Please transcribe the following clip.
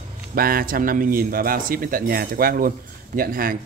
350.000 và bao ship đến tận nhà cho các bác luôn. Nhận hàng.